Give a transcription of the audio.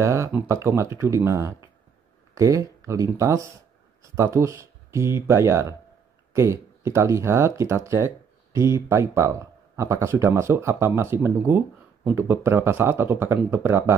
4,75. Oke, lintas, status dibayar. Oke, kita lihat, kita cek di PayPal. Apakah sudah masuk, apa masih menunggu untuk beberapa saat atau bahkan beberapa